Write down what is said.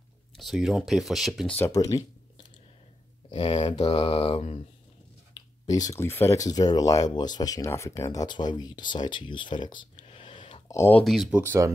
So you don't pay for shipping separately. And basically, FedEx is very reliable, especially in Africa, and that's why we decide to use FedEx. All these books are